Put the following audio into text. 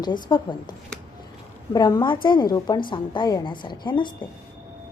म्हणजेच भगवंत. ब्रह्माचे निरूपण सांगता येण्यासारखे नसते.